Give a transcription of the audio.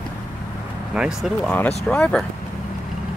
Nice little honest driver.